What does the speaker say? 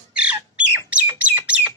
(no speech)